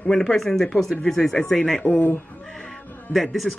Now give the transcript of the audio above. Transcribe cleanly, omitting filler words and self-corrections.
When the person that posted the video is saying that, oh, that this is